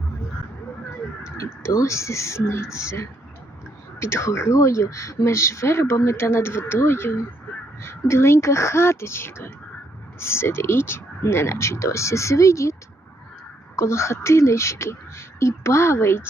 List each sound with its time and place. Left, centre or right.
1.2 s speech: left
13.7 s speech: left